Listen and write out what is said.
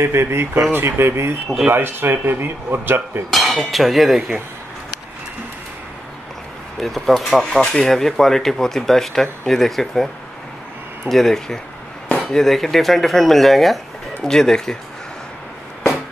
पे भी, कड़छी पे भी, राइस ट्रे पे भी और जग पे भी। अच्छा, ये देखिए, ये तो काफ़ी हैवी है, क्वालिटी बहुत ही बेस्ट है। ये देख सकते हैं, ये देखिए, ये देखिए, डिफरेंट डिफरेंट मिल जाएंगे। ये देखिए।